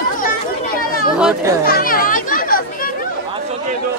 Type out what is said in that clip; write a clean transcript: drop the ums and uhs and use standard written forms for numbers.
Good.